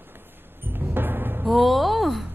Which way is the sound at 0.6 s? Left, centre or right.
Right.